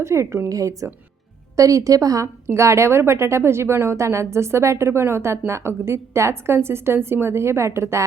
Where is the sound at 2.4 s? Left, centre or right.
Right.